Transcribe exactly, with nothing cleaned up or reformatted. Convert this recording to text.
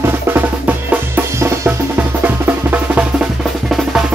(no speech)